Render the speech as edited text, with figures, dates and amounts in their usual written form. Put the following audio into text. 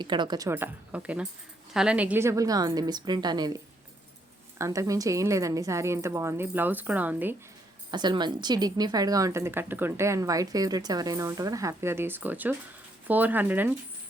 ఇక్కడ ఒక చోట, ఓకేనా? చాలా నెగ్లిజిబుల్గా ఉంది మిస్ప్రింట్ అనేది, అంతకుమించి ఏం లేదండి. శారీ ఎంత బాగుంది, బ్లౌజ్ కూడా ఉంది. అసలు మంచి డిగ్నిఫైడ్గా ఉంటుంది కట్టుకుంటే. And white favourites ఎవరైనా ఉంటే కూడా హ్యాపీగా తీసుకోవచ్చు. 400.